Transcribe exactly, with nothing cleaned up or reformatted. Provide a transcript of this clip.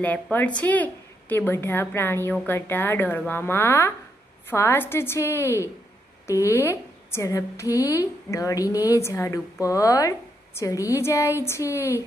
Leopard છે તે બધા પ્રાણીઓ કરતાં દોડવામાં ફાસ્ટ છે. તે ઝડપથી દોડીને ઝાડ ઉપર ચડી જાય છે.